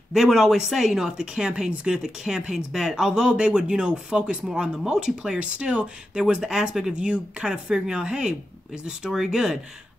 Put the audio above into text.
They would always say, you know, if the campaign's good, if the campaign's bad. Although they would, you know, focus more on the multiplayer, still, there was the aspect of you kind of figuring out, hey, is the story good?